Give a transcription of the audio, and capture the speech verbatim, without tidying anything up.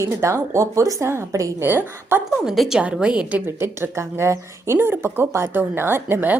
தான் உன் புருஷன் அப்படின்னு பத்மா வந்து சாருவை ஏற்றி விட்டுட்டு இருக்காங்க. இன்னொரு பக்கம் பார்த்தோம்னா நம்ம.